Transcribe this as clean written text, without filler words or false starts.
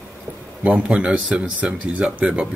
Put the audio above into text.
1.0770 is up there, but